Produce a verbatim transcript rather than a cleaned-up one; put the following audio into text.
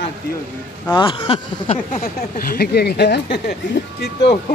हाँ, के? कितो।